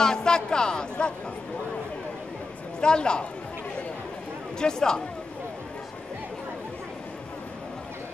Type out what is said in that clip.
Sta qua, sta qua. Sta là. Ci sta.